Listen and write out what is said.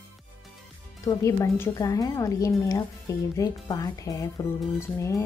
तो अब ये बन चुका है और ये मेरा फेवरेट पार्ट है फ्रूरोल्स में।